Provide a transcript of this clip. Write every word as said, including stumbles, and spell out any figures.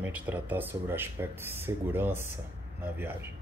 Tratar sobre o aspecto segurança na viagem.